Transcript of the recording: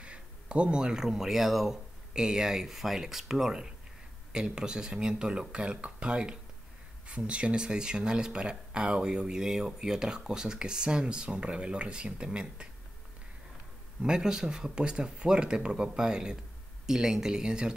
Como el rumoreado AI File Explorer, el procesamiento local Copilot, funciones adicionales para audio, video y otras cosas que Samsung reveló recientemente. Microsoft apuesta fuerte por Copilot y la inteligencia